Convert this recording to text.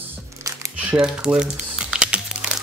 Checklist.